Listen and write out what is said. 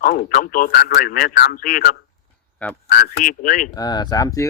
เอ้า สองตัวตัดไว้แม่ 34 ครับ ครับ 54 เลย 34